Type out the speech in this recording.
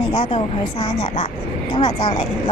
而家到佢生日啦，今日就嚟。